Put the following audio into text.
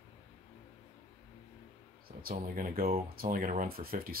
So it's only going to run for 50